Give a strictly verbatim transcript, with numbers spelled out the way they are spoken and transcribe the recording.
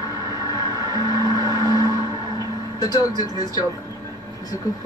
The dog did his job. He's a good